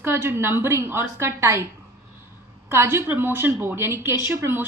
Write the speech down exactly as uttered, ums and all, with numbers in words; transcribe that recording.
का जो नंबरिंग और उसका टाइप काजू प्रमोशन बोर्ड यानी कैश्यू प्रमोशन।